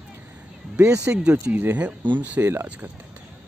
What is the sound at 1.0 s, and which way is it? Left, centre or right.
Speech, centre.